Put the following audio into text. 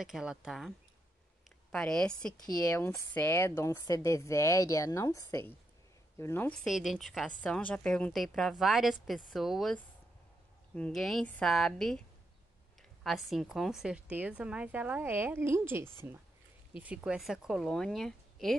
Que ela tá. Parece que é um sedum, um sedeveria, não sei. Eu não sei a identificação, já perguntei para várias pessoas, ninguém sabe, assim com certeza, mas ela é lindíssima. E ficou essa colônia.